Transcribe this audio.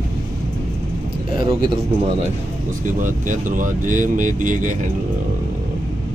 Arrow की तरफ घुमाना है। उसके बाद क्या, दरवाजे में दिए गए हैंडल।